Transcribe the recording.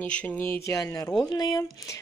Еще не идеально ровные.